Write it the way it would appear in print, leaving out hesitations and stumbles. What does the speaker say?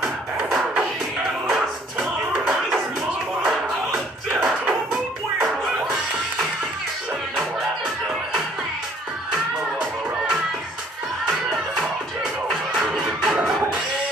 So you know what I've been doing. Move over, Rover. Let the funk take over.